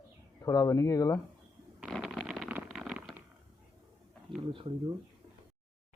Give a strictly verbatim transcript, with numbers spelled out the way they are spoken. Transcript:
ছড়াবে নাকি এগুলা? এগুলো ছড়িয়ে দেবো।